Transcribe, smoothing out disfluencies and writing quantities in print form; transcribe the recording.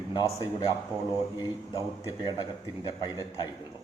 നാസയുടെ അപ്പോളോ 8 ദൗത്യ പേടകത്തിന്റെ പൈലറ്റായിരുന്നു.